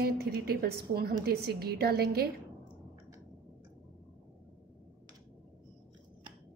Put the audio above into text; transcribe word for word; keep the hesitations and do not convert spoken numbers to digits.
Three table spoon हम देसी घी डालेंगे।